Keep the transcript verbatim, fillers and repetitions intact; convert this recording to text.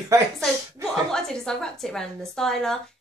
So what, what I did is I wrapped it around in the styler.